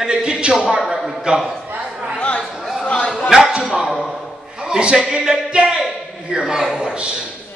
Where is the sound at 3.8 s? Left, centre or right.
Centre.